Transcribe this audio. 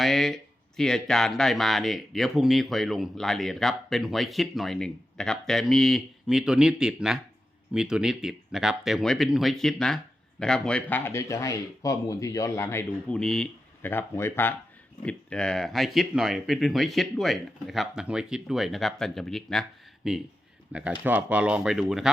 ที่อาจารย์ได้มานี่เดี๋ยวพรุ่งนี้ค่อยลงรายละเอียดครับ เป็นหวยคิดหน่อยหนึ่งนะครับ แต่มีตัวนี้ติดนะ มีตัวนี้ติดนะครับ แต่หวยเป็นหวยคิดนะครับหวยพระเดี๋ยวจะให้ข้อมูลที่ย้อนหลังให้ดูผู้นี้นะครับหวยพระปิดให้คิดหน่อยเป็นหวยคิดด้วยนะครับนะหวยคิดด้วยนะครับท่านจะไปยิกนะนี่นะครับชอบก็ลองไปดูนะครับ